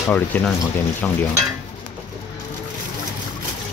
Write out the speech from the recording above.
Original ของแกมีช่องเดียว